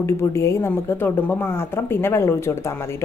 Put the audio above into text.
പൊടി പൊടിയായി നമുക്ക് തൊടുമ്പോൾ മാത്രം പിന്നെ വെള്ളം ഒഴിച്ച് കൊടുത്താൽ മതി.